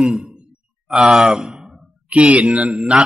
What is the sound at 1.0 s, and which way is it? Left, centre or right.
Speech, centre.